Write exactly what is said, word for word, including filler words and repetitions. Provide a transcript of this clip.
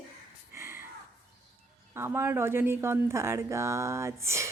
আমার রজনীগন্ধার গাছ।